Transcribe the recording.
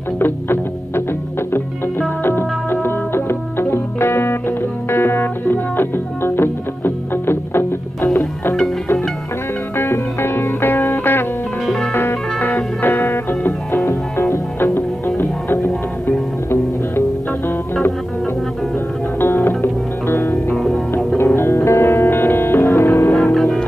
(no speech)